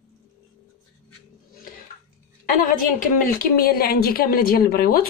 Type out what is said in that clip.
أنا غادي نكمل الكمية اللي عندي كاملة ديال البريوات.